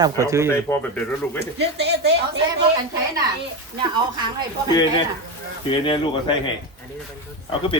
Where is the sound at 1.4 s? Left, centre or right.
Right.